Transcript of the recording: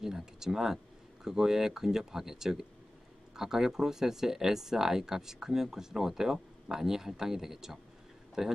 않겠지만 그거에 근접하게, 즉 각각의 프로세스의 SI 값이 크면 클수록 어때요? 많이 할당이 되겠죠.